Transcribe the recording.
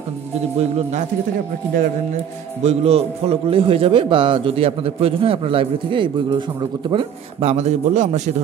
আপনাদের যদি বইগুলো না থেকে থাকে, আপনার কিন্ডারগার্টেনের বইগুলো ফলো করলেই হয়ে যাবে, বা যদি আপনাদের প্রয়োজন হয় আপনার লাইব্রেরি থেকে এই বইগুলো সংগ্রহ করতে পারেন, বা আমাদেরকে বললে আমরা সে।